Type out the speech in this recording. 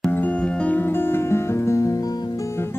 (no speech)